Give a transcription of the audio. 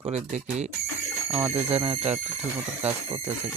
করে দেখি আমাদের জেনারেটরটি ঠিক মতো কাজ করতেছে।